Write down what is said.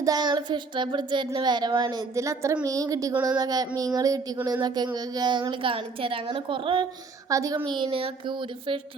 ഇതാ ഞങ്ങൾ fish tray പിടിച്ച് വരുന്ന വരവാണ്. ഇതിലത്ര മീൻ കിട്ടിക്കണമെന്നൊക്കെ, മീനുകൾ കിട്ടിക്കണമെന്നൊക്കെ നിങ്ങൾക്ക് ഞങ്ങൾ കാണിച്ചു തരാം. അങ്ങനെ കുറേ അധികം മീനൊക്കെ ഒരു ഫിഷ്.